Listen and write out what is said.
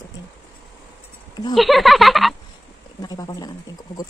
Suotin. Ala, nakaibabaw na lang ang ating hugot.